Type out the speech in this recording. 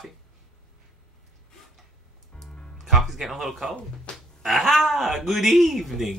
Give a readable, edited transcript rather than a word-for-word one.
Coffee's getting a little cold. Ah, good evening.